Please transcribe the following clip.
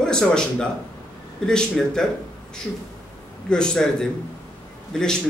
Kore Savaşı'nda Birleşmiş Milletler, şu gösterdiğim Birleşmiş